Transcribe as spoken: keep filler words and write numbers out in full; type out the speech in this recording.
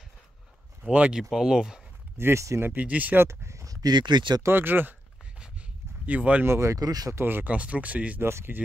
Лаги полов двести на пятьдесят, перекрытие также. И вальмовая крыша тоже конструкция из доски.